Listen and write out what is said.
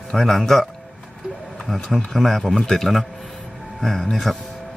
ถอยหลังก็ ข้างหน้าผมมันติดแล้วเนาะ นี่ครับ